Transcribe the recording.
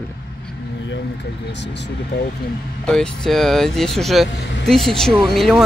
Ну, явно, как бы, судя по окнам. То есть здесь уже тысячу миллион.